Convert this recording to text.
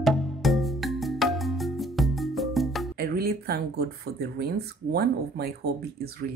I really thank God for the rains. One of my hobby is real